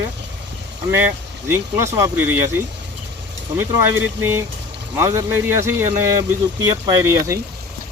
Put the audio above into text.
અને ઝીંક પ્લસ વાપરી રહ્યા છીએ. તો મિત્રો, આવી રીતની માવજત લઈ રહ્યા છીએ અને બીજું પિયત પાઈ રહ્યા છીએ.